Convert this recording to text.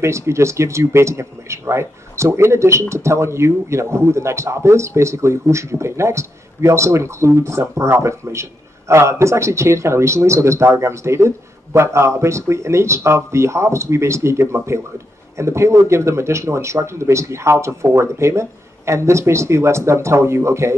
Basically just gives you basic information, right? So in addition to telling you, who the next op is, basically who should you pay next, we also include some per hop information. This actually changed kind of recently, so this diagram is dated, but basically in each of the hops, we basically give them a payload. And the payload gives them additional instructions to basically how to forward the payment. And this basically lets them tell you, okay,